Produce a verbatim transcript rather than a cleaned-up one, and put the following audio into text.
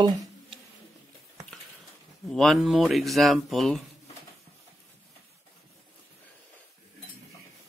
One more example.